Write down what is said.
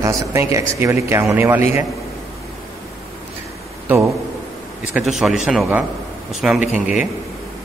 बता सकते हैं कि x की वैल्यू क्या होने वाली है। तो इसका जो सॉल्यूशन होगा उसमें हम लिखेंगे।